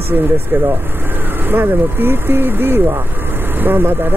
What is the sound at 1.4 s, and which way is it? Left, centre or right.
Speech, right.